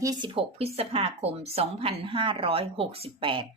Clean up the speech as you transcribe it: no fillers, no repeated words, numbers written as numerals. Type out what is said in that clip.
ที่ 16 พฤษภาคม 2568